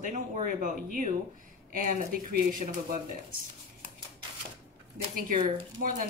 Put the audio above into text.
They don't worry about you and the creation of abundance. They think you're more than